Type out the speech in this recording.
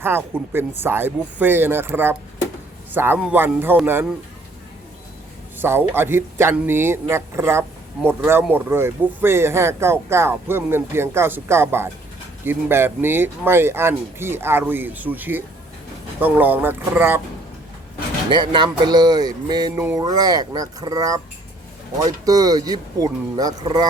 ถ้าคุณเป็นสายบุฟเฟ่ต์นะครับ 3 วันเท่านั้น เสาร์อาทิตย์จันทร์นี้นะครับ หมดแล้วหมดเลยบุฟเฟ่599 เพิ่มเงินเพียง 99 บาท กินแบบนี้ไม่อั้นที่อารีซูชิ ต้องลองนะครับ แนะนำไปเลยเมนูแรกนะครับ oyster ญี่ปุ่นนะครั